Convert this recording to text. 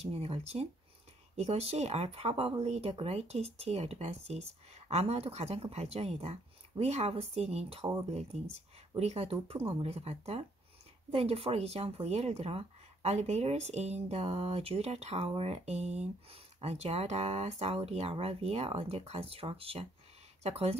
20년에 걸친. 이것이 are probably the greatest advances. 아마도 가장 큰 발전이다. We have seen in tall buildings. 우리가 높은 건물에서 봤다. 그래서 이제 for example, 예를 들어 elevators in the Judah Tower in Jeddah, Saudi Arabia under construction. 자, 건설